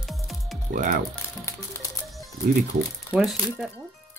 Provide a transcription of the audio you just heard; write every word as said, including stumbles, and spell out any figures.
Wow. Really cool. Want to see that one?